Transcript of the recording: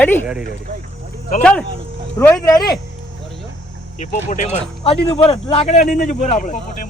Ready? Ready, ready. ચાલ Rohit, ready? Hippopotamus. અડીને ઉભો રહે, લાકડે અડીને જ ઉભો રહે આપણે. હિપોપોટેમસ.